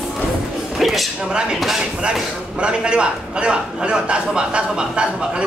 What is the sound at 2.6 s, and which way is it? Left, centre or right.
A man's voice, centre.